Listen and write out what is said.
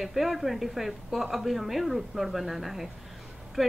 पे और 25 को अभी हमें रूट नोड बनाना है।